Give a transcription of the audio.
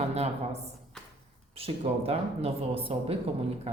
Na Was przygoda, nowe osoby, komunikacja.